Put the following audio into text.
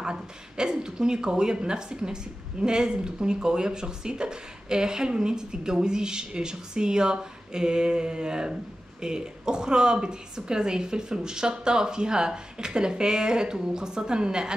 عدد. لازم تكوني قوية بنفسك، لازم تكوني قوية بشخصيتك. حلو ان انت تتجوزي شخصية أخرى بتحسوا كده زي الفلفل والشطه، فيها اختلافات، وخاصة.